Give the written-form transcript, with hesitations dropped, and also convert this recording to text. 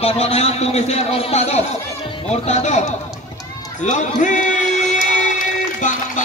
Banwa na yan to Mr. Hurtado. Hurtado. Long three. Bang.